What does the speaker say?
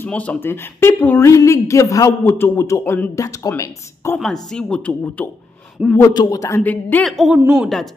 Small something. People really gave her woto woto on that comment. Come and see woto woto. Woto woto. And they all know that.